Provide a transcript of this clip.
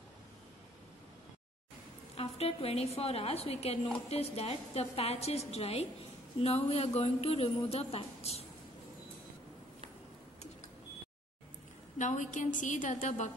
After 24 hours, we can notice that the patch is dry. Now we are going to remove the patch. Now we can see that the buccal